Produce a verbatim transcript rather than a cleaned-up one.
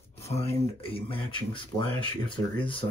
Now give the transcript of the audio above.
Find a matching splash if there is such.